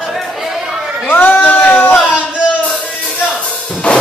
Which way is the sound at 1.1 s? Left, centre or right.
Left.